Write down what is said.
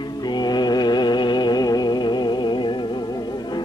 Gold.